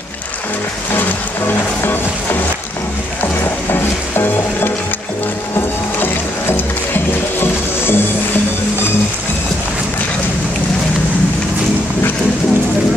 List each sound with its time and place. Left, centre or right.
3.7 s music: left
5.9 s music: left